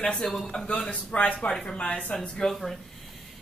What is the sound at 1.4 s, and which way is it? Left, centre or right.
Speech, left.